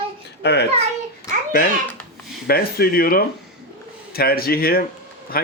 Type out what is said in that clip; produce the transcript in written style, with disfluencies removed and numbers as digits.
Evet. Ben söylüyorum. Tercihim.